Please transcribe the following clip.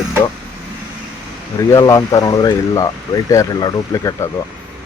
ಇತ್ತು. ರಿಯಲ್ ಅಂತ ನೋಡಿದ್ರೆ ಇಲ್ಲ, ವೆಯ್ಟೇ ಇರಲಿಲ್ಲ, ಡೂಪ್ಲಿಕೇಟ್ ಅದು.